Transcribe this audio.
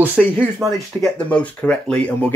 We'll see who's managed to get the most correctly and we'll get